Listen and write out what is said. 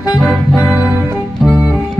(no speech)